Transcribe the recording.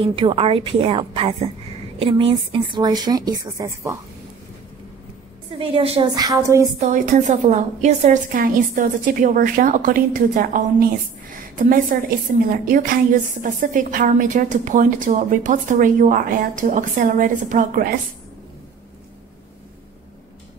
Into REPL of Python. It means installation is successful. This video shows how to install TensorFlow. Users can install the GPU version according to their own needs. The method is similar. You can use specific parameter to point to a repository URL to accelerate the progress.